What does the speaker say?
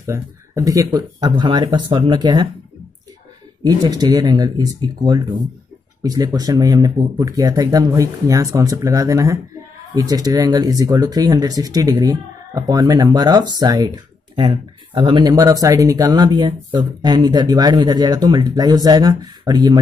अब देखिए, अब हमारे पास फॉर्मूला क्या है, each exterior angle is equal to, पिछले क्वेश्चन में ही हमने पुट किया था, एकदम वही यहाँ से कॉन्सेप्ट लगा देना है। Each exterior angle is equal to 360 degree upon में number of side N. अब हमें number of side ही निकालना भी है, तो एन इधर डिवाइड में इधर जाएगा तो मल्टीप्लाई हो जाएगा, और ये।